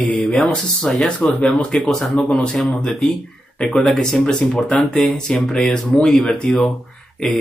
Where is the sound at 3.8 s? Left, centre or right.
Centre.